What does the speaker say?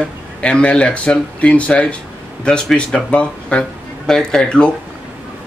M L XL 3 size, 10 piece डब्बा, pack catalogue.